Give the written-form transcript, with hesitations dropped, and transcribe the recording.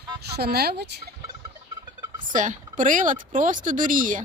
Що-небудь. Все, прилад просто дуріє.